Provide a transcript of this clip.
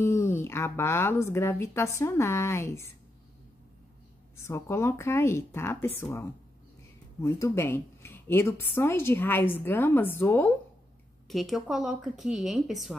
Abalos gravitacionais. Só colocar aí, tá, pessoal? Muito bem. Erupções de raios gamas ou... O que que eu coloco aqui, hein, pessoal?